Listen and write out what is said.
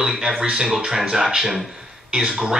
Every single transaction is